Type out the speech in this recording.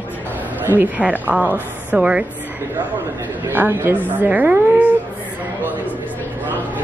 We've had all sorts of desserts.